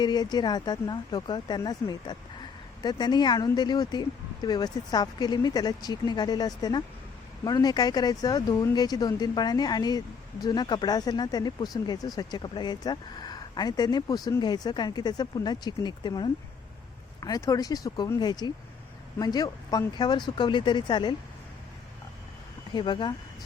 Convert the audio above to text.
एरियात जे राहतात ना लोक, त्यांनाच मिळतात. तर त्यांनी ही आणून दिली होती, ती व्यवस्थित साफ केली मी. त्याला चीक निघालेलं असते ना, म्हणून हे काय करायचं, धुवून घ्यायची 2-3 पाण्याने आणि जुना कपडा असेल ना, त्याने पुसून घ्यायचं. स्वच्छ कपडा घ्यायचा आणि त्याने पुसून घ्यायचं, कारण की त्याचं पुन्हा चीक निघते म्हणून. आणि थोडीशी सुकवून घ्यायची, म्हणजे पंख्यावर सुकवली तरी चालेल. हे बघा.